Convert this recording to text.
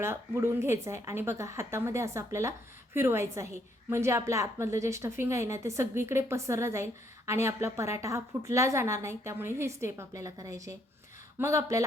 बुडवून घ्यायचा आहे आणि बघा हातामध्ये असं आपल्याला फिरवायचं आहे, म्हणजे आपल्या आतमधलं जे स्टफिंग आहे ना ते सगळीकडे पसरलं जाईल आणि आपला पराठा हा फुटला जाणार नाही. त्यामुळे ही स्टेप आपल्याला करायची आहे. मग आपल्याला.